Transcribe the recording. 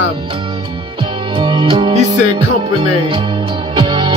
He said company.